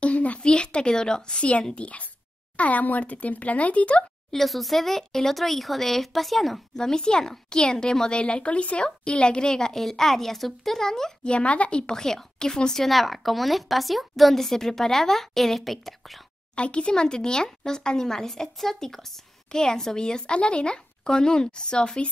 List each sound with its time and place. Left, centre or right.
0.0 s a sound: left
0.5 s a child's voice: centre
2.5 s speech: left
4.3 s a woman's voice: centre
6.8 s a child's voice: centre
11.2 s speech: left
11.8 s a woman's voice: centre
16.5 s a child's voice: left